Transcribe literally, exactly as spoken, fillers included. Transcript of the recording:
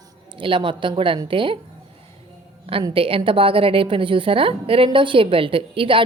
ఇలా మొత్తం కూడా అంతే అంతే. ఎంత బాగా రెడీ అయిపోయిందో చూసారా? రెండో షేప్ బెల్ట్ ఇది.